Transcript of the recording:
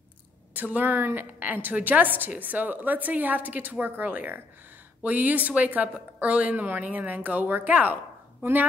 to learn and to adjust to. So let's say you have to get to work earlier. Well, you used to wake up early in the morning and then go work out. Well, now